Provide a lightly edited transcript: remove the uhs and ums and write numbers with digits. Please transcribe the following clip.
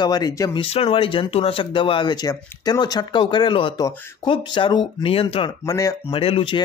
વાળી જે મિશ્રણવાળી જંતુનાશક દવા આવે છે તેનો છંટકાવ કરેલો હતો. ખૂબ સારું નિયંત્રણ મને મળેલું છે.